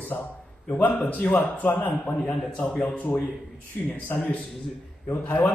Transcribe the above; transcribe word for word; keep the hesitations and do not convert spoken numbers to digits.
有关本计划专案管理案的招标作业，于去年三月十一日由台湾。